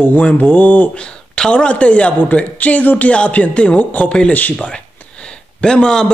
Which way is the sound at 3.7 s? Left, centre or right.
Left.